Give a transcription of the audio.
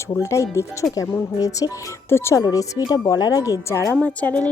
ঝোলটাই দেখছো কেমন হয়েছে। তো চলো রেসিপিটা বলার আগে যারা আমার চ্যানেলে